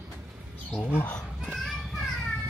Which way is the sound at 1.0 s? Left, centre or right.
Centre.